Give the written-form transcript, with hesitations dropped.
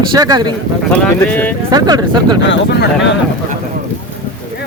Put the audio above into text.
Shake ಆಗ್ರಿ. ಸ್ವಲ್ಪ ಹಿಂದಕ್ಕೆ. Circle ರೀ, ಸರ್ಕಲ್.